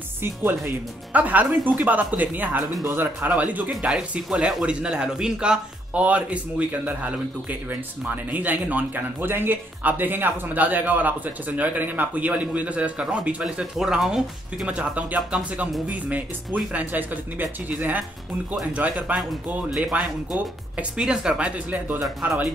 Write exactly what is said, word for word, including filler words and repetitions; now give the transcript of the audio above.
Sequel है ये movie. अब हैलोवीन टू के बाद आपको देखनी है हैलोवीन दो हज़ार अठारह वाली, जो कि डायरेक्ट सीक्वल है ओरिजिनल हैलोवीन का, और इस मूवी के अंदर हैलोवीन टू के इवेंट्स माने नहीं जाएंगे, नॉन कैनन हो जाएंगे। आप देखेंगे आपको समझ आ जाएगा और आप उसे अच्छे से एंजॉय करेंगे। मैं आपको ये वाली मूवी सजेस्ट कर रहा हूँ, बीच वाली से छोड़ रहा हूँ क्योंकि मैं चाहता हूँ कि आप कम से कम मूवीज में इस पूरी फ्रेंचाइज का जितनी भी अच्छी चीजें हैं उनको एंजॉय कर पाएं, उनको ले पाएं, उनको एक्सपीरियंस कर पाएं। तो इसलिए दो हज़ार अठारह वाली।